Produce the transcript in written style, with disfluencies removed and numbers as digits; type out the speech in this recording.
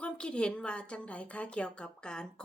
ความคิดเห็นว่าจั่งใดคะ เกี่ยวกับการ